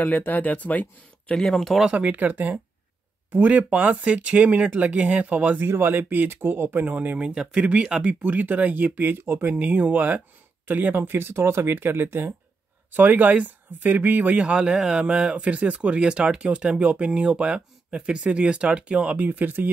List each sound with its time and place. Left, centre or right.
0.0 s speech: left
1.3 s speech: centre
2.0 s speech: right
5.6 s speech: right
7.2 s speech: centre
8.1 s speech: right
9.2 s speech: right
9.5 s speech: right
12.9 s speech: right
14.4 s speech: centre
19.2 s speech: right